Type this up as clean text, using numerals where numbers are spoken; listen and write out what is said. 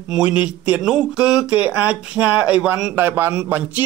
មួយនេះទៀតនោះ គឺគេអាចផ្ញើអីវ៉ាន់ដែលបានបញ្ជា។